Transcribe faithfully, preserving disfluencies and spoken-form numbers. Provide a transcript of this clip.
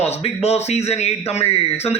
Bigg Boss season eight Tamil.